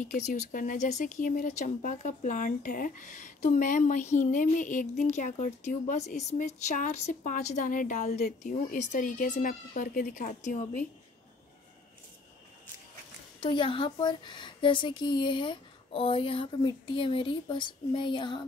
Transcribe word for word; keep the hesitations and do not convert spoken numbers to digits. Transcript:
तरीके से यूज़ करना है। जैसे कि ये मेरा चंपा का प्लांट है, तो मैं महीने में एक दिन क्या करती हूँ, बस इसमें चार से पाँच दाने डाल देती हूँ। इस तरीके से मैं आपको करके दिखाती हूँ अभी। तो यहाँ पर जैसे कि ये है और यहाँ पर मिट्टी है मेरी, बस मैं यहाँ।